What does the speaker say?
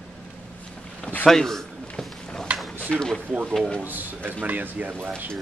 Suter with 4 goals, as many as he had last year.